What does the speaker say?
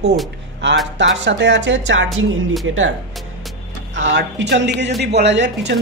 Port, আর তার সাথে আছে চার্জিং ইন্ডিকেটার। আর পিছন দিকে যদি বলা যায়, পিছন